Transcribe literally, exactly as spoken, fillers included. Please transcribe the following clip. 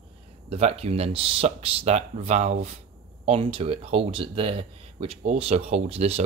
The vacuum then sucks that valve onto it, holds it there, which also holds this